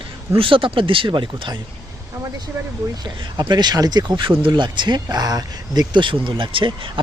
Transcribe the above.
নুসরাত, আপনার দেশের বাড়ি কোথায়? আমার দেশের বাড়ি বরিশাল। আপনাকে শাড়িতে খুব সুন্দর লাগছে, দেখতেও সুন্দর লাগছে।